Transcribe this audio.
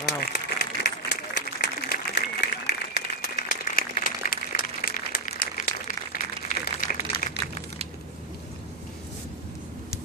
Wow.